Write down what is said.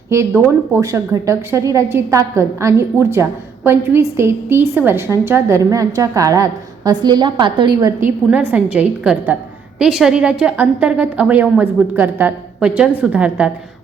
हे दोन पोषक घटक शरीराची ताकद आणि ऊर्जा 25 ते 30 वर्षांच्या दरम्यानच्या काळात असलेल्या पातळीवरती पुनर्संचयित करतात. ते शरीराचे अंतर्गत अवयव मजबूत करतात, पचन सुधारतात.